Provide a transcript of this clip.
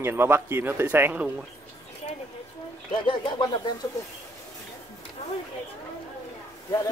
Nhìn ba bắt chim nó tới sáng luôn. Yeah, get one of them, okay. Yeah.